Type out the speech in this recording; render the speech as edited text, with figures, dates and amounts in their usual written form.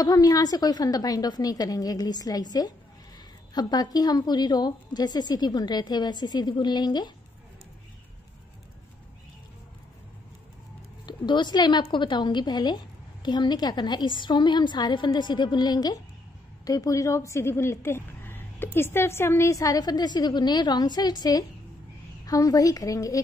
अब हम यहाँ से कोई फंदा बाइंड ऑफ नहीं करेंगे अगली सिलाई से। अब बाकी हम पूरी रो जैसे सीधी बुन रहे थे वैसे सीधी बुन लेंगे। तो दो सिलाई मैं आपको बताऊंगी पहले कि हमने क्या करना है। इस रो में हम सारे फंदे सीधे बुन लेंगे, तो ये पूरी रो सीधी बुन लेते हैं। तो इस तरफ से हमने ये सारे फंदे सीधे बुने, रॉन्ग साइड से हम वही करेंगे।